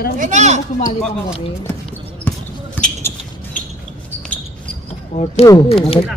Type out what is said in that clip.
Gusto niyo ba sumali pang gabi? 4-2. Number